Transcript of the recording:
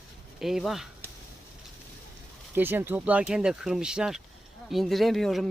Eyvah. Geçen toplarken de kırmışlar. İndiremiyorum.